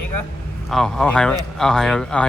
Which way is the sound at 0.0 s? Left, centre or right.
Left.